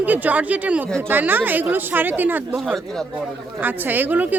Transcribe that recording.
কি জর্জেটের মধ্যে, তাই না? এগুলো 3.5 হাত বহর। 3.5 হাত বহরের ভিতরে। আচ্ছা, এগুলো কি